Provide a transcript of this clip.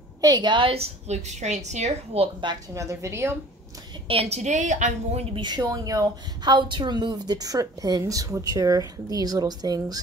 Hey guys, Luke's Trains here. Welcome back to another video. And today I'm going to be showing you how to remove the trip pins, which are these little things.